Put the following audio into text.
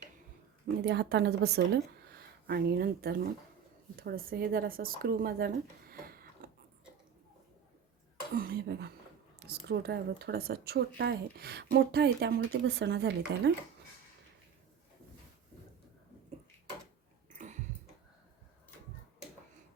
मी ते हातानंच बसवलं आणि नंतर मग थोडंसं हे जरासा स्क्रू माझा ना, हे बघा, स्क्रू ड्रायव्हर थोडासा छोटा आहे, मोठा आहे, त्यामुळे ते बसणं झाले त्याला.